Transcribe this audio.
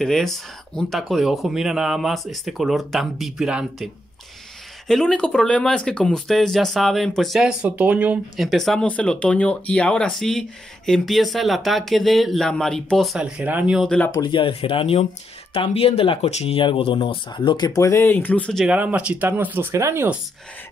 Te des un taco de ojo, mira nada más este color tan vibrante. El único problema es que, como ustedes ya saben, pues ya es otoño, empezamos el otoño y ahora sí empieza el ataque de la mariposa del geranio, de la polilla del geranio, también de la cochinilla algodonosa, lo que puede incluso llegar a marchitar nuestros geranios.